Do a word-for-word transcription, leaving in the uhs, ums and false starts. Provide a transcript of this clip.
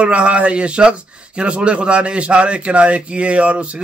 रहा है ये शख्स कि रसूल खुदा ने इशारे किनाए किए और उस।